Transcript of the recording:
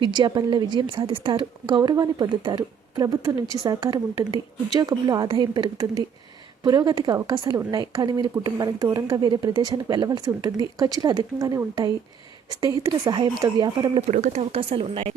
విద్యా పనుల విజయం సాధిస్తారు. గౌరవాన్ని పొందుతారు. ప్రభుత్వం నుంచి సహకారం ఉంటుంది. ఉద్యోగంలో ఆదాయం పెరుగుతుంది. పురోగతికి అవకాశాలు ఉన్నాయి. కానీ మీరు కుటుంబానికి దూరంగా వేరే ప్రదేశానికి వెళ్ళవలసి ఉంటుంది. ఖర్చులు అధికంగానే ఉంటాయి. స్నేహితుల సహాయంతో వ్యాపారంలో పురోగతి అవకాశాలు ఉన్నాయి.